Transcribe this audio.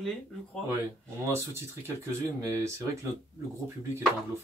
Je crois. Oui, on en a sous-titré quelques-unes, mais c'est vrai que le gros public est anglophone.